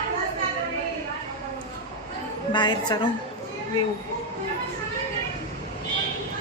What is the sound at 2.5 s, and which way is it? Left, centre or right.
Speech, centre.